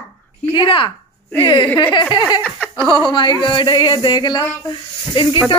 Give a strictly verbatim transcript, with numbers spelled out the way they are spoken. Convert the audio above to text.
खीरा। ओ my God, ये देख लो इनकी तो।